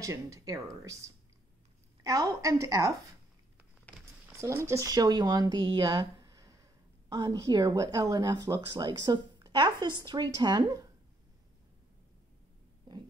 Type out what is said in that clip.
Legend errors. L and F. So let me just show you on here what L and F looks like. So F is 310.